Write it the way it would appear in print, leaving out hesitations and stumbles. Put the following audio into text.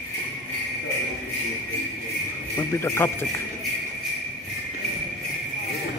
Maybe the Coptic.